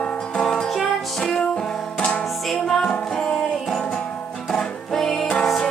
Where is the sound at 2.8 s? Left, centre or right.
Centre.